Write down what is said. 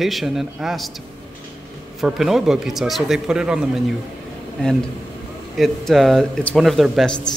And asked for Pinoyboy pizza, so they put it on the menu, and it's one of their best